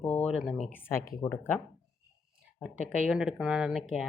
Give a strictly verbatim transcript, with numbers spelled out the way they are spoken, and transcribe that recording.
ഒന്ന് മിക്സാക്കി കൊടുക്കാം. ഒറ്റ കൈ കൊണ്ട് എടുക്കണമെന്ന്.